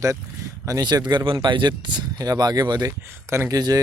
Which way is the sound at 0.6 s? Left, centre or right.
Right.